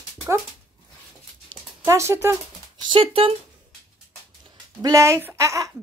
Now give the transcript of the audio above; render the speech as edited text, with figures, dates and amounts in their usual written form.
Kom. Daar zitten. Zitten. Blijf.